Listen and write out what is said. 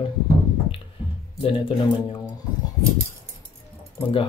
Then ito naman yung mag